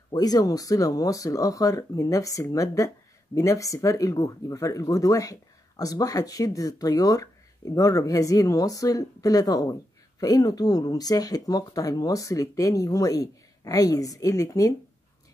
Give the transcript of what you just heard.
وإذا وصل موصل آخر من نفس المادة بنفس فرق الجهد، يبقى فرق الجهد واحد، أصبحت شدة التيار مر بهذه الموصل 3 I، فإن طول ومساحة مقطع الموصل الثاني هما إيه؟ عايز الاتنين.